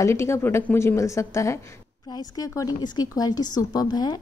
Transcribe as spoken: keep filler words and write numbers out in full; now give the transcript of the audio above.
Quality का product मुझे मिल सकता है। प्राइस के अकॉर्डिंग इसकी क्वालिटी सुपर्ब है।